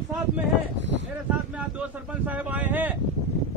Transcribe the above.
साथ में है, मेरे साथ में आज दो सरपंच साहब आए हैं।